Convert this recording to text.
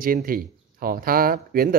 晶体，它圆的。